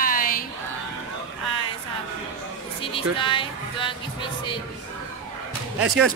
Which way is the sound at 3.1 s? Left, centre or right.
Centre.